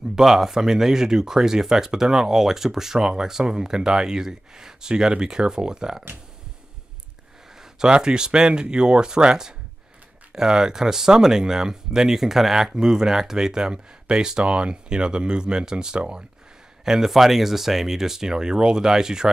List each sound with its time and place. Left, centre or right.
0.1 s speech: centre
7.8 s speech: centre